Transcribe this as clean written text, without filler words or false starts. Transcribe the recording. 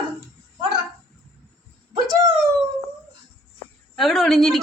എവിടെ ഒളിഞ്ഞിരിക്കും?